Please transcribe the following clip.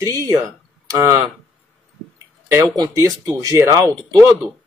É o contexto geral do todo.